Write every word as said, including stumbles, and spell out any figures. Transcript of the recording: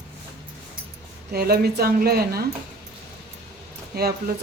त्याला मी चांगलं आहे ना, हे आपलं.